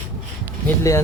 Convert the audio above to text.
મિતલી.